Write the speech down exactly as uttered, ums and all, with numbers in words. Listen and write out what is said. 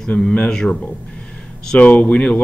them measurable. So we need a